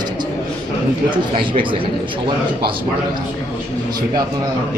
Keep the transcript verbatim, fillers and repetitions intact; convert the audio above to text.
এবং প্রচুর ফ্ল্যাশব্যাকস দেখানো যাবে, সবার কিছু পাস্টগুলো দেখানো, সেটা আপনারা।